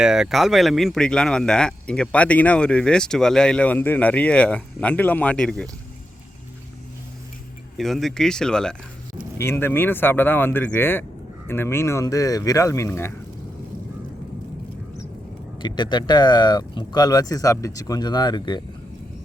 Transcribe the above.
கால்வாயில் மீன் பிடிக்கலான்னு வந்தேன். இங்கே பார்த்தீங்கன்னா ஒரு வேஸ்ட்டு வலையில் வந்து நிறைய நண்டுலாம் மாட்டியிருக்கு. இது வந்து கீழ்சல் வலை. இந்த மீனை சாப்பிட தான் வந்திருக்கு. இந்த மீன் வந்து விரால் மீனுங்க. கிட்டத்தட்ட முக்கால்வாசி சாப்பிட்டுச்சு, கொஞ்சம் தான் இருக்குது.